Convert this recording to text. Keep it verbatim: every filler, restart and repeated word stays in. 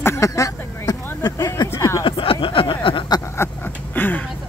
Like, not the green one, the beige house right there.